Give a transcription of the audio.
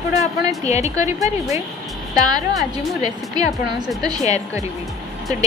ଆପଣ ତିଆରି କରିପାରିବେ, ତାର ଆଜି ମୁଁ ରେସିପି ଆପଣଙ୍କ ସହିତ ସେୟାର କରିବି। ତ।